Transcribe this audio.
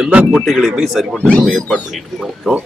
எல்லா கோட்டைகளையுமே சரி பண்ணுறது நம்ம ஏற்பாடு பண்ணிட்டு இருக்கோம்.